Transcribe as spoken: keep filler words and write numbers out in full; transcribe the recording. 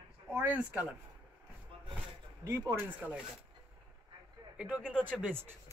Orange colour, deep orange colour, এটা এটাও কিন্তু হচ্ছে বেস্ট।